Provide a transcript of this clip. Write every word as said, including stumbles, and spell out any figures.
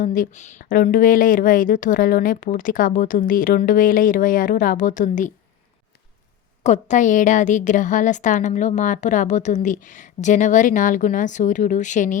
రెండు వేల ఇరవై ఐదు త్వరలోనే పూర్తి కాబోతుంది. రెండు వేల ఇరవై ఆరు రాబోతుంది. కొత్త ఏడాది గ్రహాల స్థానంలో మార్పు రాబోతుంది. జనవరి నాలుగున సూర్యుడు, శని.